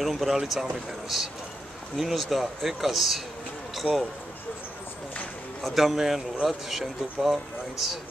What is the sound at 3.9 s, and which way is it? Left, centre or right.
Speech, right.